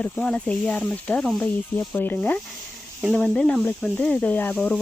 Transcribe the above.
இருக்கும். ஆனால் செய்ய ஆரம்பிச்சிட்டா ரொம்ப ஈஸியாக போயிருங்க. இது வந்து நம்மளுக்கு வந்து இது ஒரு